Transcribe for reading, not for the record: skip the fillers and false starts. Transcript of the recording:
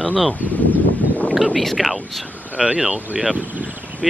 I don't know. It could be scouts. You know, we have.